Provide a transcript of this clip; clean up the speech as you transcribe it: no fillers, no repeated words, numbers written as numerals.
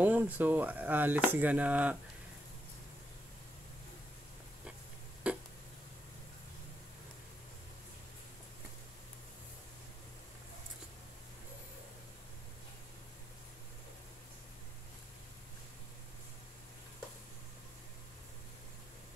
So let's gonna.